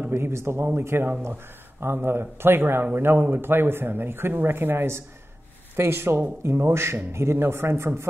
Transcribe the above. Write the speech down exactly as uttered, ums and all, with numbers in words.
But he was the lonely kid on the, on the playground where no one would play with him, and he couldn't recognize facial emotion. He didn't know friend from foe.